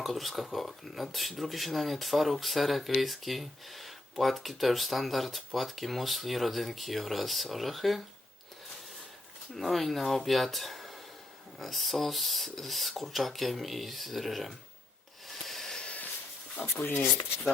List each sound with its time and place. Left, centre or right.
0.0 s speech: centre
9.6 s speech: centre
15.3 s a sound: centre
15.8 s hiss: left
16.8 s speech: left